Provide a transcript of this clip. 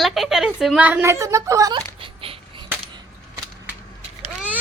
मला काय करायचं? मार नाही तर नको मारा.